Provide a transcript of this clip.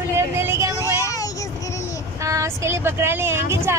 हमने लेके हाँ, उसके लिए बकरा ले आएंगे।